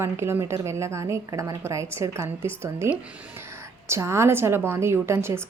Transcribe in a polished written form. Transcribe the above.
1 kilometre వెళ్ళగానే ఇక్కడ మనకు రైట్ సైడ్ కనిపిస్తుంది. చాలా చాలా బాగుంది. యూటర్న్.